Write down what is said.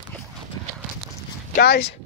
Guys.